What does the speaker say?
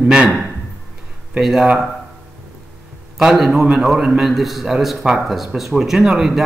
Men. فإذا قل in women or in men، this is a risk factors، بس هو generally.